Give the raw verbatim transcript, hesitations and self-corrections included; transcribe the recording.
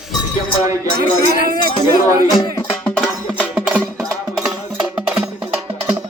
डिसेंबर आणि जानेवारी, February, March, April, सहा महिना.